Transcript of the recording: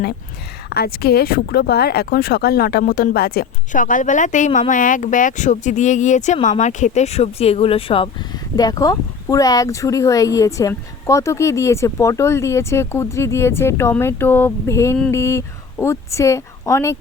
আজকে শুক্রবার, এখন সকাল 9টা মতন বাজে। সকালবেলাতেই মামা এক ব্যাগ সবজি দিয়ে গিয়েছে, মামার ক্ষেতের সবজি এগুলো সব। দেখো পুরো এক ঝুড়ি হয়ে গিয়েছে। কত কি দিয়েছে, পটল দিয়েছে, কুদরি দিয়েছে, টমেটো, ভেন্ডি, উচ্ছে, অনেক।